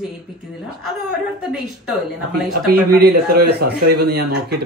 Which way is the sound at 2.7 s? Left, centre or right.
Right.